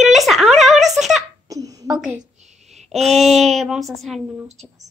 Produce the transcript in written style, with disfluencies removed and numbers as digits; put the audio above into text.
Tirolesa. Ahora, ahora salta. Ok. Vamos a hacer al menos, chicos.